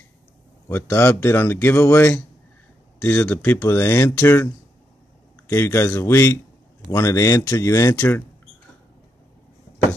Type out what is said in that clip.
With the update on the giveaway, these are the people that entered. Gave you guys a week. Wanted to enter, you entered.